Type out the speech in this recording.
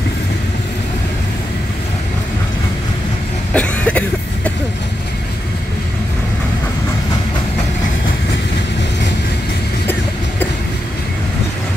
(no speech)